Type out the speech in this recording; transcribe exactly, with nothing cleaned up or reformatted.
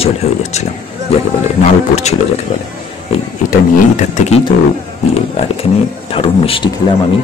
জল হয়ে যাচ্ছিলাম যাকে বলে, নাল পড়ছিল যাকে বলে। এই এটা নিয়েই, এটার থেকেই তো ইয়ে। আর এখানে দারুণ মিষ্টি খেলাম আমি।